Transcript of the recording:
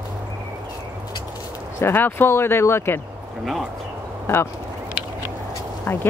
So how full are they looking? They're not. Oh. I guess.